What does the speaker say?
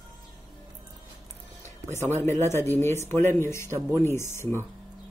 Questa marmellata di nespole mi è uscita buonissima.